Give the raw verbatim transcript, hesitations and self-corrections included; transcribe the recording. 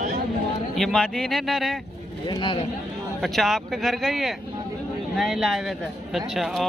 ये मादीन है नर है? ये नर है। अच्छा, आपके घर का ही है? नहीं लाए हुए थे। अच्छा।